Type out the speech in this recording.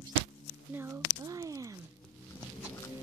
No, I am.